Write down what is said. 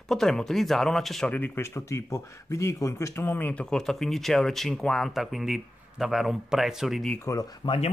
Potremmo utilizzare un accessorio di questo tipo. Vi dico, in questo momento costa 15,50 euro, quindi davvero un prezzo ridicolo. Ma andiamo.